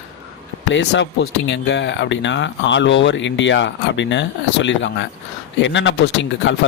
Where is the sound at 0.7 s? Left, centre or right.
Left.